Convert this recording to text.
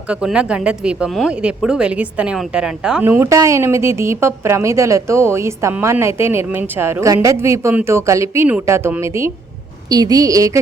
పక్కకున్న గండద్వీపము. ఇది ఎప్పుడు వెలిగిస్తూనే ఉంటారంట. 108 దీప ప్రమిదలతో ఈ స్తంభాన్ని అయితే నిర్మించారు. గండద్వీపంతో కలిపి 109. ఇది ఏక